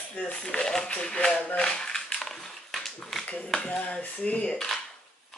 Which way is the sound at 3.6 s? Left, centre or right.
Left.